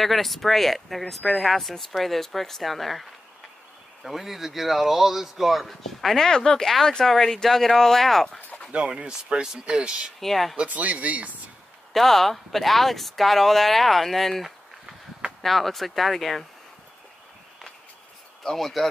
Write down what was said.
They're going to spray it. They're going to spray the house and spray those bricks down there. And we need to get out all this garbage. I know. Look, Alex already dug it all out. No, we need to spray some ish. Yeah. Let's leave these. Duh. But Alex got all that out, and then now it looks like that again. I want that.